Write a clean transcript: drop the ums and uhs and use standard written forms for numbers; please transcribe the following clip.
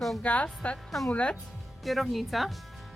Gaz, tak? Hamulec, kierownica.